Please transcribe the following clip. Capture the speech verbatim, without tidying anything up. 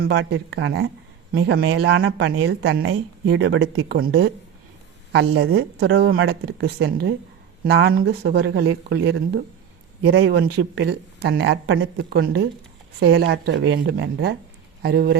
மேம்பாட்டிற்கான மிக மேலான பணியில் தன்னை ஈடுபடுத்தி கொண்டு அல்லது துறவு மடத்திற்கு சென்று நான்கு சுவர்களுக்குள் இருந்து இறை ஒன்றிப்பில் தன்னை அர்ப்பணித்து கொண்டு செயலாற்ற வேண்டும் என்ற அறிவுரை.